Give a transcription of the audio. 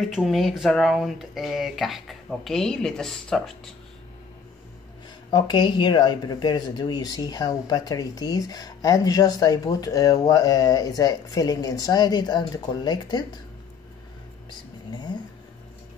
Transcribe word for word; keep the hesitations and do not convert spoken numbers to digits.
To make the round uh, kahk. Okay, let us start. Okay, here I prepare the dough. You see how buttery it is, and just I put uh, uh, the filling inside it and collect it. Bismillah.